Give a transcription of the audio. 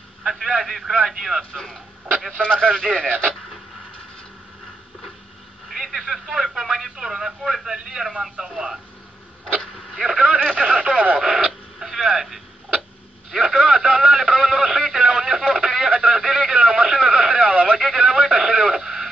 На связи, Искра 11. Местонахождение. 206 по монитору находится Лермонтова. Искра 206-му. На связи. Искра, догнали правонарушителя, он не смог переехать разделительную, машина застряла. Водителя вытащили.